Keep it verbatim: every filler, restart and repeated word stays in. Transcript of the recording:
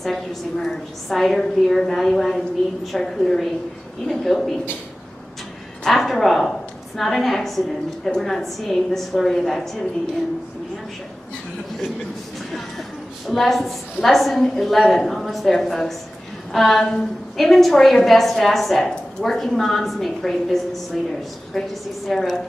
Sectors emerge: cider, beer, value-added meat and charcuterie, even goat meat. After all, it's not an accident that we're not seeing this flurry of activity in New Hampshire. Lesson eleven, almost there, folks. Um, inventory your best asset. Working moms make great business leaders. Great to see Sarah up